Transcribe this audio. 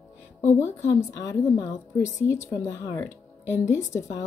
But what comes out of the mouth proceeds from the heart, and this defiles.